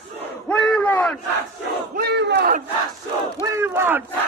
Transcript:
We want! We want! We want!